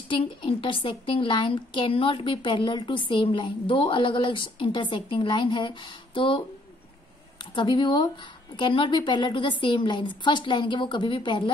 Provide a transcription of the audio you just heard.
Intersecting line can not be parallel to same line. दो अलग अलग इंटरसेक्टिंग line है तो कभी भी वो can not be parallel to the same line, first line के वो कभी भी पैरेलल।